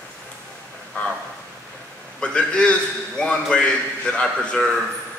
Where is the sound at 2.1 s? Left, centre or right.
Centre.